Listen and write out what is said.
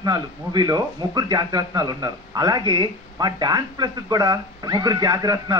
మూవీలో ముగ్గురు జాతిరత్నాలు ఉన్నారు. అలాగే మా డాన్స్ ప్లస్ కూడా ముగ్గురు జాతిరత్నాలు.